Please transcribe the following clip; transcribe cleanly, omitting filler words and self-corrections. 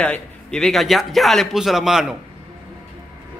Y diga, ya le puse la mano.